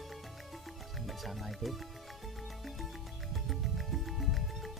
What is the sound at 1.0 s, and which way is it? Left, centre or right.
Music, centre.